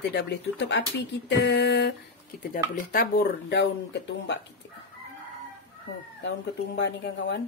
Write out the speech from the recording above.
Kita dah boleh tutup api kita. Kita dah boleh tabur daun ketumbar kita. Oh, daun ketumbar ni kan kawan.